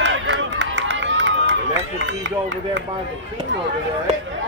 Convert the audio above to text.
And that's what she's over there by the team over there.